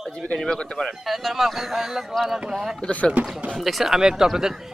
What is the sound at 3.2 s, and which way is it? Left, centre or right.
Speech, right.